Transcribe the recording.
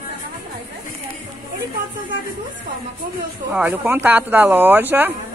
Ele pode ser usado de duas formas. Como eu tô. Olha, o contato da loja.